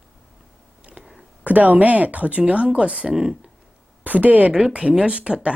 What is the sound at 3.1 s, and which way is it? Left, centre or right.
Speech, centre.